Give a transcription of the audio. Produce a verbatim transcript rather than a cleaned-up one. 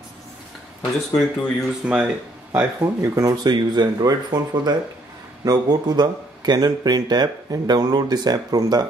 I'm just going to use my iPhone. You can also use an Android phone for that. Now go to the Canon Print app and download this app from the